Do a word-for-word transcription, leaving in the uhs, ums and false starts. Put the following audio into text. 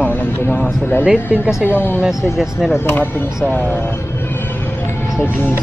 Nandun na nga sila. Late din kasi yung messages nila dumating sa sa G C.